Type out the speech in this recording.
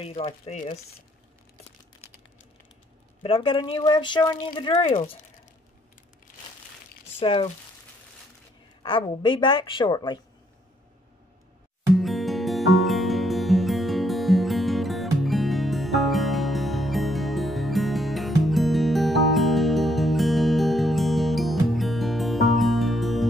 You like this. But I've got a new way of showing you the drills. So I will be back shortly.